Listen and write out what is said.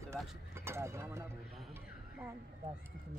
ببخشید، غذامو نبردم. بله. دستتون.